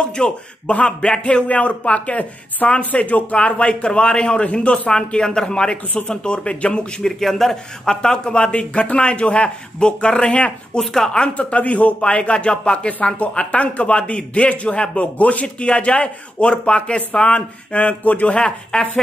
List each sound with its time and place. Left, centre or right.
0.0 s speech: left
1.0 s a man's voice: left
3.4 s speech: left
4.9 s speech: left
7.0 s speech: centre
7.8 s speech: left
8.2 s speech: left
10.8 s speech: centre
11.3 s a man's voice: left
12.2 s a man's voice: left
15.1 s a man's voice: left
15.4 s speech: left
18.0 s speech: left
18.3 s speech: left